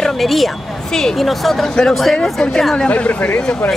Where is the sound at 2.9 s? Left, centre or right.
Left.